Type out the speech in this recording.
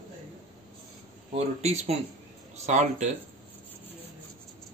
ஒரு teaspoon salt.